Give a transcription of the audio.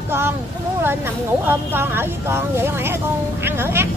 Con có muốn lên nằm ngủ ôm con ở với con vậy không lẽ con ăn ở ác.